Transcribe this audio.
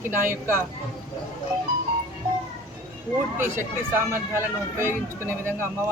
నా యొక్క పూర్తి శక్తి సామర్థ్యాలను ఉపయోగించుకునే విధంగా అమ్మవారి.